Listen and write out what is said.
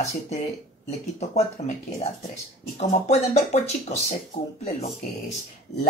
A 7 le quito 4, me queda 3. Y como pueden ver, pues chicos, se cumple lo que es la